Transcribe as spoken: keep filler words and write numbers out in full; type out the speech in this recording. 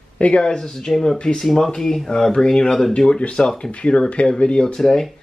Hey guys, this is Jamie with P C Monkey, uh, bringing you another do-it-yourself computer repair video today.